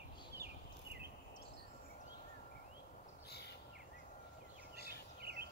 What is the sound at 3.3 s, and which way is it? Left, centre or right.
Bird, left.